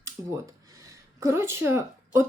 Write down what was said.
Вот. Коротше, от.